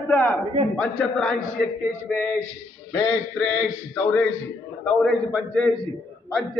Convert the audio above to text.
75, 80, 81, 82, 82, 83, 84, 84, 85, 85.